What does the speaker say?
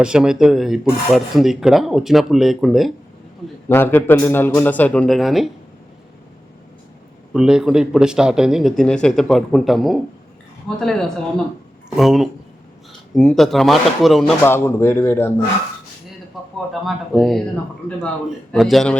వర్షం అయితే ఇప్పుడు పడుతుంది ఇక్కడ. వచ్చినప్పుడు లేకుండే, నార్కెట్పల్లి నల్గొండ సైడ్ ఉండే కానీ ఇప్పుడు లేకుండే, ఇప్పుడే స్టార్ట్ అయింది. ఇంకా తినేసి అయితే పడుకుంటాము. పోతలేదు అసలు అన్నం. అవును, ఇంత టమాటా కూర ఉన్నా బాగుండు, వేడి వేడి అన్నం. ఏదో పప్పు టమాటా కూర ఏదైనా ఒకటి ఉంటే బాగుండేది. మధ్యాహ్నం.